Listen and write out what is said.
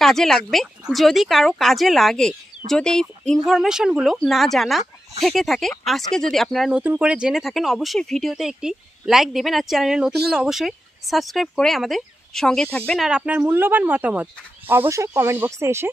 কাজে লাগবে। যদি কারো কাজে লাগে, যদি এই ইনফরমেশনগুলো না জানা থেকে থাকে, আজকে যদি আপনারা নতুন করে জেনে থাকেন, অবশ্যই ভিডিওতে একটি লাইক দেবেন, আর চ্যানেলে নতুন হলে অবশ্যই সাবস্ক্রাইব করে আমাদের সঙ্গে থাকবেন। আর আপনার মূল্যবান মতামত অবশ্যই কমেন্ট বক্সে এসে।